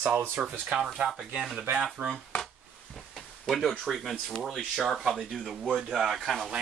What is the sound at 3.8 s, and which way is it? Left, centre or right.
Speech, centre.